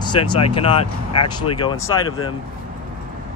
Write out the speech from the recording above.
Since I cannot actually go inside of them.